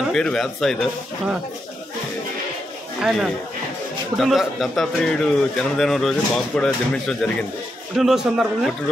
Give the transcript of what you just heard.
పేరు వేదసాయిధర్. ఆయన దత్తాత్రేయుడు జన్మదినం రోజు బాబు కూడా జన్మించడం జరిగింది. పుట్టినరోజు సందర్భంగా.